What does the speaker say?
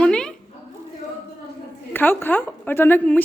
মনি খাও খাও, ওটা অনেক।